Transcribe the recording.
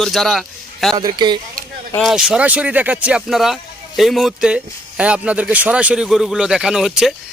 যারা তাদেরকে সরাসরি দেখাচ্ছি, আপনারা এই মুহূর্তে আপনাদেরকে সরাসরি গরুগুলো দেখানো হচ্ছে।